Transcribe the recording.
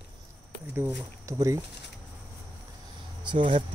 ಇದು ತೊಗರಿ. ಸೊ.